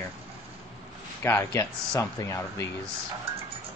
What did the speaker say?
Gotta get something out of these.